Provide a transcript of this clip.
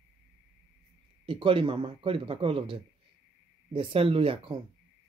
He call him mama, call him papa, call all of them. They send lawyer come.